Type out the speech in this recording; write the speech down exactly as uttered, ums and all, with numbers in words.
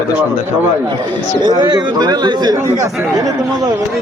প্রদর্শন দেখাবে। সবাই।